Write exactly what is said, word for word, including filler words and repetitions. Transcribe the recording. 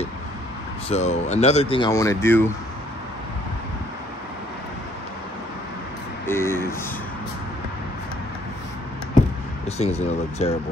So another thing I wanna do is, this thing is gonna look terrible.